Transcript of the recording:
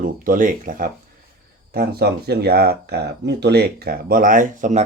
รุปตัวเลขนะครับ ทางช่องเสี่ยงยากับมีตัวเลขกับบ่หลายสำนัก